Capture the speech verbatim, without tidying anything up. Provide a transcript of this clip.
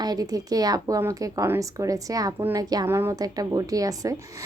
ID থেকে আপু আমাকে কমেন্টস করেছে, আপুর নাকি আমার মতো একটা বটি আছে।